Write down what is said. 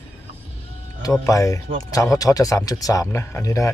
ทั่วไป ทั่วไป สามเขาจะ3.3 นะ อันนี้ได้